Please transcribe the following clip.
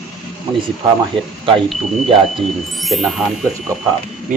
มื้อนี้สิพามาเฮ็ดไก่ตุ๋นยาจีน เป็นอาหารเพื่อสุขภาพ มี